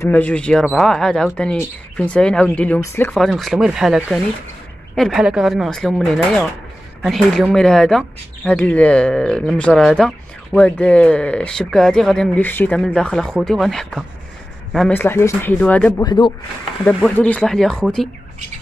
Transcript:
تما جوج ديال 4. عاد عاوتاني فين ساين نعاود ندير لهم السلك، فغادي نغسلهم غير بحال هكا نيت، غير بحال هكا غادي نغسلهم من هنايا. غنحيد لهم غير هاد المجر هذا وهاد الشبكة هادي غادي ندير الشيته من الداخل اخوتي وغنحكها، مع ما يصلح ليش نحيدو هذا بوحدو، هذا بوحدو اللي يصلح لي اخوتي.